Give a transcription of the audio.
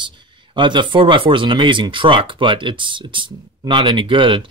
The 4x4 is an amazing truck, but it's not any good.